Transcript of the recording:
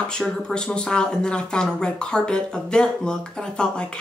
Captured her personal style, and then I found a red carpet event look that I felt like